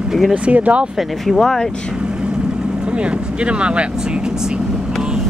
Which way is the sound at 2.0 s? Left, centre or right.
Right.